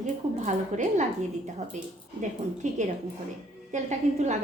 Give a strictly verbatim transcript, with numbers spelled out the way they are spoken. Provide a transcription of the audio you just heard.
খুব ভালো করে লাগিয়ে দিতে হবে। দেখুন ঠিক এরকম করে তেলটা কিন্তু লাগা।